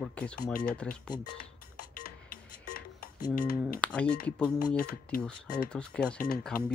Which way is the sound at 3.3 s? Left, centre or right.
Left.